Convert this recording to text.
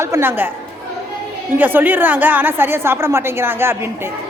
பண்ணாங்க, இங்கே சொல்லிடுறாங்க ஆனால் சரியாக சாப்பிட மாட்டேங்கிறாங்க அப்படின்ட்டு.